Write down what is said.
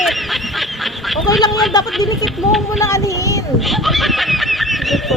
Okay lang yan. Dapat dinikit mo. Huwag mo nang anhin. Dikit ko.